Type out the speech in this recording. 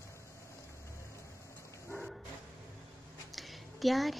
तैयार।